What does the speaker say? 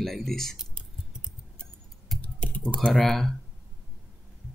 Like this. Pokhara.